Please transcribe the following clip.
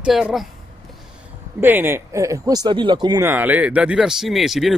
Terra. Bene, questa villa comunale da diversi mesi viene